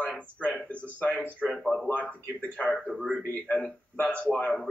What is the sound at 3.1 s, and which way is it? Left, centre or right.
A man's voice, centre.